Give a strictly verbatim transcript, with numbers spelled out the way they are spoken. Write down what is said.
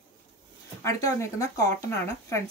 അടുത്ത വന്നേക്കുന്ന കോട്ടൺ ആണ്. ഫ്രണ്ട്.